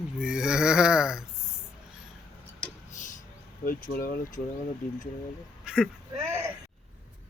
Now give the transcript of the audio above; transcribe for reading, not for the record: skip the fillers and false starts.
ওই চলে গেল, চলে গেল, ডিম চলে গেল।